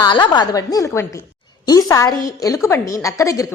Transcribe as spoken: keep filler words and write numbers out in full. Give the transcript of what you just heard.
చాలా బాధపడింది ఎలుగుబంటి. ఈసారి ఎలుకబంటి నక్క దగ్గరికి.